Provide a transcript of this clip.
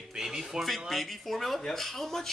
Baby formula? Fake baby formula? Yep. How much?